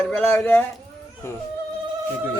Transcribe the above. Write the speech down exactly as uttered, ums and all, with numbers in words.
বেলা হইলে। হুম।